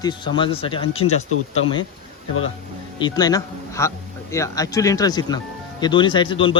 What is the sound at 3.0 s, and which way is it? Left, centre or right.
Speech, centre.